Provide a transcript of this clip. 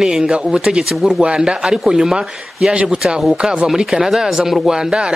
Anenga ubutegetsi bw'u Rwanda, ariko nyuma yaje gutahuka ava muri Canada aza mu Rwanda.